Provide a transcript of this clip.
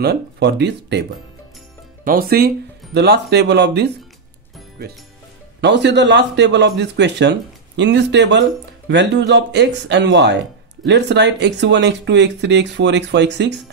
For this table. Now see the last table of this question. Now see the last table of this question. In this table, values of x and y. Let's write x1, x2, x3, x4, x5, x6.